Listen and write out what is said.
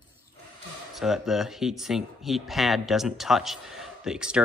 so that the heat pad doesn't touch the external.